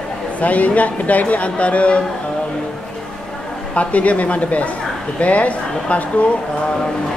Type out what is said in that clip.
Saya ingat kedai ni antara patin dia memang the best. The best. Lepas tu.